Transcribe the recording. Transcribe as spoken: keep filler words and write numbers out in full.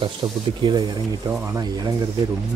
கஷ்டப்பட்டு கீழே இறங்கிட்டோம். ஆனால் இறங்குறதே ரொம்ப